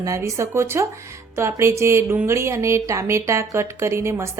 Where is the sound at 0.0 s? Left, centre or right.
Right.